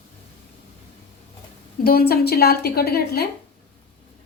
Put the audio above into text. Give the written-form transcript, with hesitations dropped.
2 चमचे लाल तिखट घेतले.